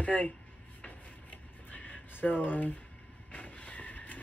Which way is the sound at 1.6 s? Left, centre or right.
Left.